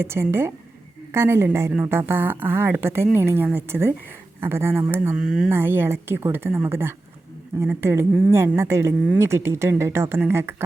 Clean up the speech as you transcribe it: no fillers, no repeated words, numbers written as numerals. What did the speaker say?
വെച്ചതിന്റെ കനലുണ്ടായിരുന്നു കേട്ടോ. അപ്പോൾ ആ അടുപ്പത്ത് തന്നെയാണ് ഞാൻ വെച്ചത്. അപ്പോൾ അതാ നമ്മൾ നന്നായി ഇളക്കി കൊടുത്ത് നമുക്കിതാ ഇങ്ങനെ തെളിഞ്ഞ എണ്ണ തെളിഞ്ഞ് കിട്ടിയിട്ടുണ്ട് കേട്ടോ. അപ്പോൾ നിങ്ങൾക്ക്.